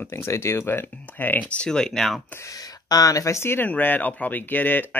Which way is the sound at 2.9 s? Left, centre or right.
Left.